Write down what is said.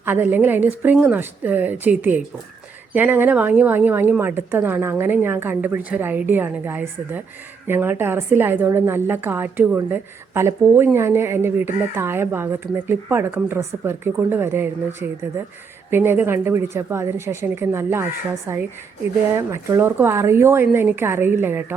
അതല്ലെങ്കിൽ അതിന്റെ സ്പ്രിങ് ചീത്തയായി പോകും. ഞാനങ്ങനെ വാങ്ങി വാങ്ങി വാങ്ങി മടുത്തതാണ്. അങ്ങനെ ഞാൻ കണ്ടുപിടിച്ച ഒരു ഐഡിയ ആണ് ഗായ്സ് ഇത്. ഞങ്ങൾ ടെറസിലായതുകൊണ്ട് നല്ല കാറ്റ് കൊണ്ട് പലപ്പോഴും ഞാൻ എന്റെ വീട്ടിന്റെ താഴെ ഭാഗത്തുനിന്ന് ക്ലിപ്പടക്കം ഡ്രസ്സ് പെറുക്കിക്കൊണ്ട് വരികയായിരുന്നു ചെയ്തത്. പിന്നെ ഇത് കണ്ടുപിടിച്ചപ്പോൾ അതിനുശേഷം എനിക്ക് നല്ല ആശ്വാസമായി. ഇത് മറ്റുള്ളവർക്കും അറിയോ എന്ന് എനിക്കറിയില്ല കേട്ടോ.